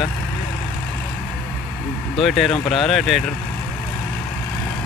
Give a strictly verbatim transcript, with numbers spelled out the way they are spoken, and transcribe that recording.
दो ही टायरों पर आ रहा है ट्रैक्टर।